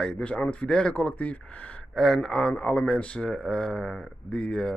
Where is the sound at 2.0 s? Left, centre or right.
Centre.